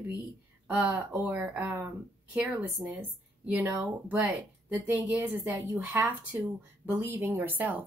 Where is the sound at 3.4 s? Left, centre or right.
Right.